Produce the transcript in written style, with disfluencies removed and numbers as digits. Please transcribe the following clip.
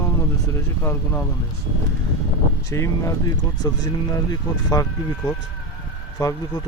Olmadığı sürece kargonu alamıyorsun. Şeyin verdiği kod, satıcının verdiği kod farklı bir kod. Farklı kod.